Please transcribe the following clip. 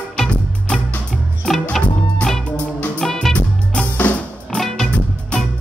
Smoke on the water.